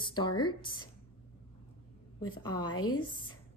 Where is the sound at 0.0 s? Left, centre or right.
Centre.